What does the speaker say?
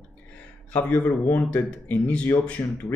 Have you ever wanted an easy option to